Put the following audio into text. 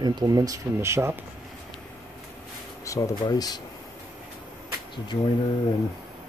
Implements from the shop. Saw the vise, it's a joiner and